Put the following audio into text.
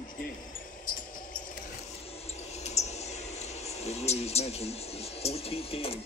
Game. It really is mentioned, his 14th game.